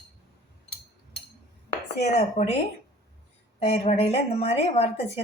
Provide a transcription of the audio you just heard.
சீரக பொடி, தயிர் வடையில் இந்த மாதிரி வறுத்த.